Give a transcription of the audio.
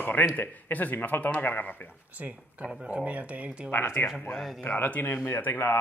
Corriente. Eso sí, me ha faltado una carga rápida. Sí, claro, pero es que MediaTek, tío, bueno, tío, no se puede, tío. Pero ahora tiene el MediaTek la